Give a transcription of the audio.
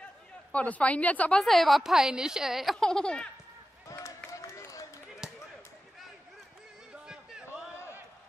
Oh, das war Ihnen jetzt aber selber peinlich, ey.